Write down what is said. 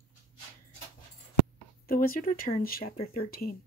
The Wizard Returns, Chapter 13.